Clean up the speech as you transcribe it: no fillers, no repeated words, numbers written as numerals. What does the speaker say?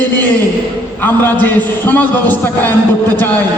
নিয়ে আমরা যে সমাজ ব্যবস্থা কায়েম করতে চাই।